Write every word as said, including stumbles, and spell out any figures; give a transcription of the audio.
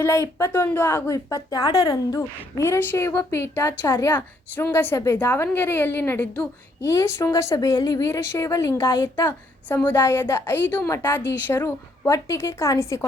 July ಇಪ್ಪತ್ತೊಂದು ಹಾಗೂ ಇಪ್ಪತ್ತೆರಡರಂದು ವೀರಶೈವ ಪೀಠಾಚಾರ್ಯ ಶೃಂಗಸಭೆ ದಾವಣಗೆರೆಯಲ್ಲಿ ನಡೆದಿದ್ದು, ಈ ಶೃಂಗಸಭೆಯಲ್ಲಿ ವೀರಶೈವ ಲಿಂಗಾಯತ ಸಮುದಾಯದ ಐದು ಮಠಾಧೀಶರು ಒಟ್ಟಿಗೆ ಕಾಣಿಸಿಕೊಂಡರು.